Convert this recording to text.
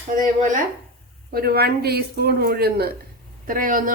അതേപോലെ ഒരു 1 ടീസ്പൂൺ ഉഴുന്ന്. ഇത്രയൊന്ന്.